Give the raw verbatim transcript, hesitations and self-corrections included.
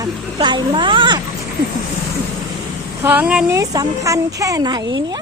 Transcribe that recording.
ไกลมาก ของอันนี้สำคัญแค่ไหนเนี่ย